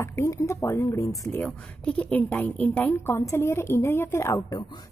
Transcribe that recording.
And the pollen grains layer. ठीक है, intine, intine कौन सा लेयर है, इनर या फिर आउटर?